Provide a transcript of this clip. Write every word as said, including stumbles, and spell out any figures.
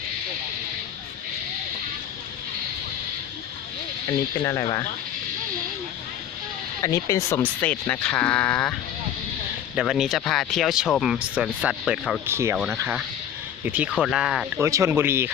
อันนี้เป็นอะไรวะ อันนี้เป็นสมเสร็จนะคะ เดี๋ยววันนี้จะพาเที่ยวชมสวนสัตว์เปิดเขาเขียวนะคะ อยู่ที่โคราช โอ้ยชลบุรี